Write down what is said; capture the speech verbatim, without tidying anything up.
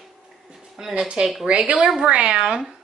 I'm gonna take regular brown.